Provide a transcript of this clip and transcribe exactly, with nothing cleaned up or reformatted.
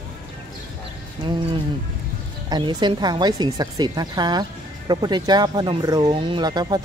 อืม อันนี้เส้นทางไหว้สิ่งศักดิ์สิทธิ์นะคะ พระพุทธเจ้าพนมรุ้งแล้วก็พระ